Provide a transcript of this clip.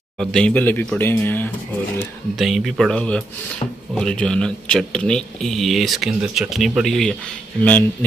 और दही भल्ले भी पड़े हुए हैं और दही भी पड़ा हुआ है और जो है ना चटनी, ये इसके अंदर चटनी पड़ी हुई है। मैं।